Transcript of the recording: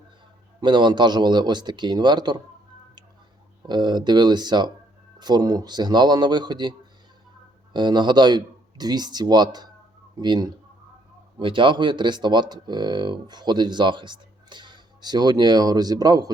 Ми навантажували ось такий інвертор, дивилися форму сигнала на виході. Нагадаю, 200 Вт він витягує, 300 Вт входить в захист. Сьогодні я його розібрав.